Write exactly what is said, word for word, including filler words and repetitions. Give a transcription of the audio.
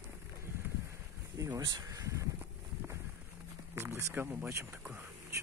І ось зблизька ми бачимо таку.